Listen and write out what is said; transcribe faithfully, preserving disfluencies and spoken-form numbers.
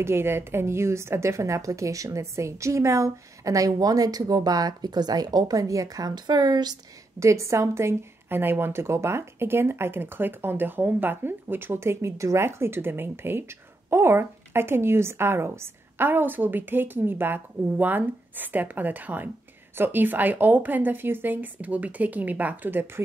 And used a different application, let's say Gmail, and I wanted to go back because I opened the account first, did something, and I want to go back. Again, I can click on the home button, which will take me directly to the main page, or I can use arrows. Arrows will be taking me back one step at a time. So if I opened a few things, it will be taking me back to the previous.